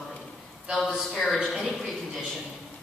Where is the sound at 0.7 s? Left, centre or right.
Centre.